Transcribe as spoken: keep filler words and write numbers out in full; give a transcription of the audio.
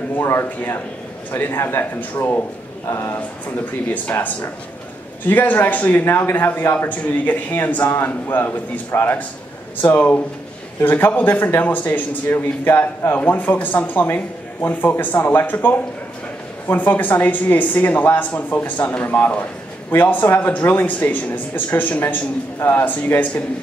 More R P M. So I didn't have that control uh, from the previous fastener. So you guys are actually now gonna have the opportunity to get hands-on uh, with these products. So there's a couple different demo stations here. We've got uh, one focused on plumbing, one focused on electrical, one focused on H V A C, and the last one focused on the remodeler. We also have a drilling station, as, as Christian mentioned, uh, so you guys can